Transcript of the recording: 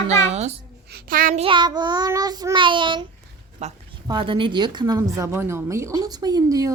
Kanalımıza abone unutmayın. Bak Hifada ne diyor? Kanalımıza abone olmayı unutmayın diyor.